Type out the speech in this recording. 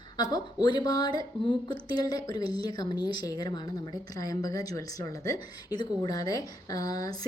അപ്പോൾ ഒരുപാട് മൂക്കുത്തികളുടെ ഒരു വലിയ കമനീയ ശേഖരമാണ് നമ്മുടെ ത്രയംബക ജുവൽസിലുള്ളത്. ഇത് കൂടാതെ.